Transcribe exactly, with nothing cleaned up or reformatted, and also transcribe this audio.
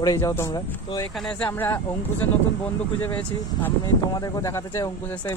করেই যাও তোমরা। তো এখানে এসে আমরা অঙ্কুশের নতুন বন্ধু খুঁজে পেয়েছি। আমি তোমাদেরকেও দেখাতে চাই অঙ্কুশের সেই।